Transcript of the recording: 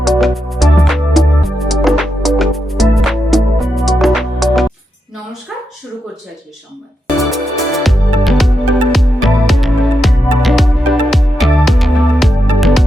নমস্কার, শুরু করছি আজকের সংবাদ।